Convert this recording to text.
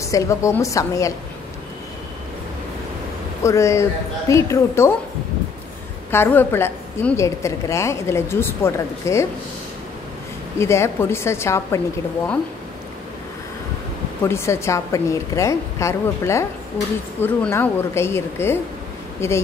செல்வகோமு சமையல். ஒரு பீட்ரூட்டும் கருவேப்பிலையும் எடுத்துருக்கிறேன். இதில் ஜூஸ் போடுறதுக்கு இதை பொடிசாக சாப் பண்ணிக்கிடுவோம். பொடிசாக சாப் பண்ணியிருக்கிறேன். கருவேப்பிலை உருவுனா ஒரு கை இருக்குது. இதை